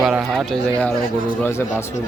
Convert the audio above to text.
হাট, এই জায়গায় আরো গরু রয়েছে, বাছুর।